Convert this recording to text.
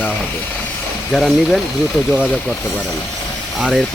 হবে। যারা নেবেন দ্রুত যোগাযোগ করতে পারেন। আর এর